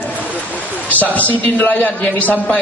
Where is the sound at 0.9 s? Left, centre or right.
Left.